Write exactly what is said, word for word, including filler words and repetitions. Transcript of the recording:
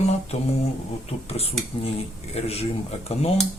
Тому тут присутній режим економ.